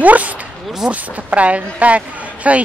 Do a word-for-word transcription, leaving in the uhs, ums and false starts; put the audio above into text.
Вурст? Вурст, правильно. Так. Что?